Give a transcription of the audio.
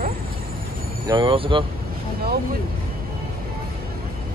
You know where else to go? No, but.